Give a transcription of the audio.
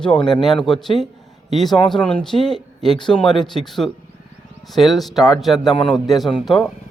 ఒక నిర్ణయానికి వచ్చి ఈ సంవత్సరం నుంచి ఎగ్స్ మరియు chicks sale start చేద్దామన్న ఉద్దేశంతో.